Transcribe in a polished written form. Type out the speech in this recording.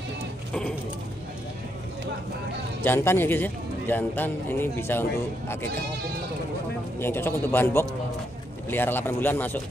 Jantan ya guys ya. Jantan ini bisa untuk akikah. Yang cocok untuk bahan box. Dipelihara 8 bulan masuk.